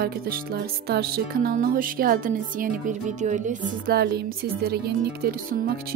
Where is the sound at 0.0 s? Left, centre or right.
Right.